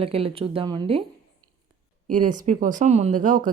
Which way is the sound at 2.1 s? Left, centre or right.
Right.